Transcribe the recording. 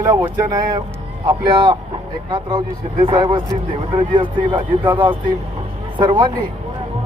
वचन आहे, आपल्या एकनाथरावजी शिंदे साहेब असतील, देवेंद्रजी असतील, अजितदादा असतील, सर्वांनी.